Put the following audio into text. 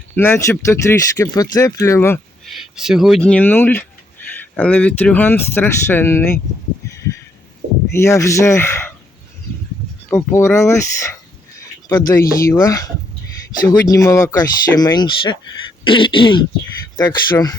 Начебто трішки потепліло. Сьогодні 0, але вітрюган страшенний. Я вже попоралась, подоїла. Сьогодні молока ще менше. Так що.